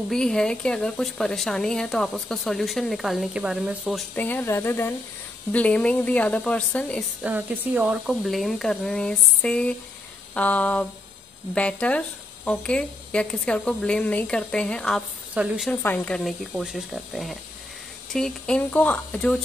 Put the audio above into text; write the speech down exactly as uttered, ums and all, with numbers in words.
भी है कि अगर कुछ परेशानी है तो आप उसका सॉल्यूशन निकालने के बारे में सोचते हैं rather than blaming the other person। इस आ, किसी और को ब्लेम करने से बेटर, ओके, या किसी और को ब्लेम नहीं करते हैं, आप सॉल्यूशन फाइंड करने की कोशिश करते हैं, ठीक। इनको जो।